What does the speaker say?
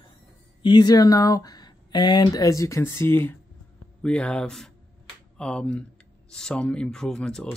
Easier now, and as you can see, we have some improvements also.